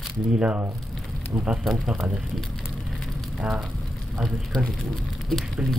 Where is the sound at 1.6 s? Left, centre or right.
Centre.